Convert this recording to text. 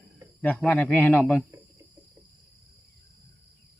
เดี๋ยวว่าให้พี่ให้น้องเบิ่ง